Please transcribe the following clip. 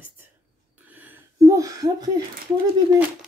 Bon, après, pour les bébés.